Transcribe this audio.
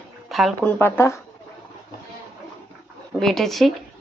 থালকুন পাতা বেটেছি।